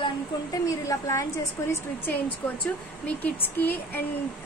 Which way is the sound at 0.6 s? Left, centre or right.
Left.